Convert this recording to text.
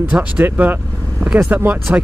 Touched it, but I guess that might take